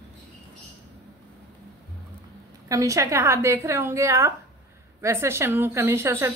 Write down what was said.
कमीशा के हाथ देख रहे होंगे आप, वैसे कमीशा से।